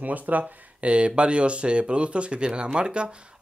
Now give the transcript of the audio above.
Muestra varios productos que tiene la marca.